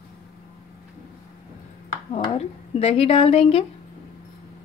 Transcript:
और दही डाल देंगे।